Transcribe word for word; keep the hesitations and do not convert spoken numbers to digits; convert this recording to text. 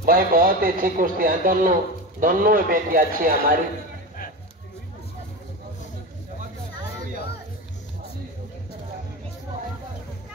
भाई बहुत ही अच्छी कुश्ती है, दोनों दोनों बेटी अच्छी है हमारी।